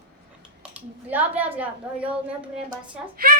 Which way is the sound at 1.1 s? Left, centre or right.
Centre.